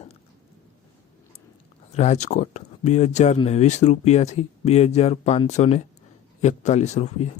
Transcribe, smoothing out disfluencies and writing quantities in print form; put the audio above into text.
રાજકોટ 2020 રૂપિયાથી 2541 રૂપિયા.